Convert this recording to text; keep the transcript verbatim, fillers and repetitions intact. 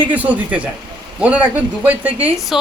থেকে সৌদিতে যায়, মনে রাখবেন দুবাই থেকেই।